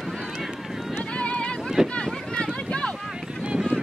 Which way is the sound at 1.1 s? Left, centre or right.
Left.